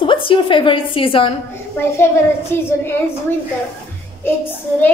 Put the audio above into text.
What's your favorite season? My favorite season is winter. It's